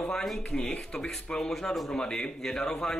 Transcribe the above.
Darování knih, to bych spojil možná dohromady, je darování.